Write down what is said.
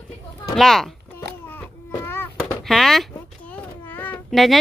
Là hả? Nè.